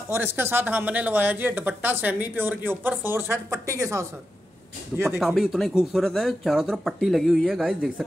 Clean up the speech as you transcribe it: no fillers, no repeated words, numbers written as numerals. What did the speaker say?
और इसके साथ हमने लगवाया जी दुपट्टा सेमी प्योर के ऊपर 4 साइड पट्टी के साथ सर। दुपट्टा भी उतना ही खूबसूरत है, चारों तरफ पट्टी लगी हुई है गाइस, देख सकते।